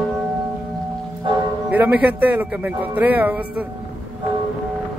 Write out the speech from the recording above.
Mira, mi gente, lo que me encontré.